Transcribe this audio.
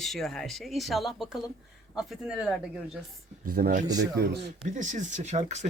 Her şey. İnşallah bakalım Affet'i nerelerde göreceğiz. Biz de merakla bekliyoruz. Bir de siz şarkı.